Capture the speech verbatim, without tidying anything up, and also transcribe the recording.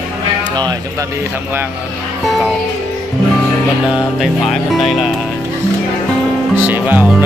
Rồi chúng ta đi tham quan cầu. Bên tay phải bên đây là sẽ vào.